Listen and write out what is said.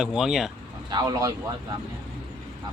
หัวเงี้ย ตอนเช้าลอยหัวตามเนี้ย